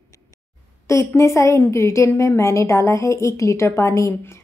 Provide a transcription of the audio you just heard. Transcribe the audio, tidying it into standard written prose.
तो इतने सारे इंग्रेडिएंट में मैंने डाला है 1 लीटर पानी।